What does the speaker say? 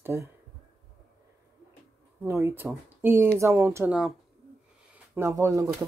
No i co? I załączę na wolno gotowanie.